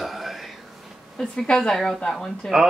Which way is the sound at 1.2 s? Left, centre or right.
Centre.